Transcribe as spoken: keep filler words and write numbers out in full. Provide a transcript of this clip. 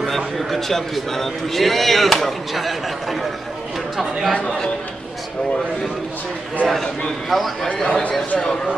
Man, you're a good champion, man. I appreciate it. Yeah, fucking champion. Tough man. How long?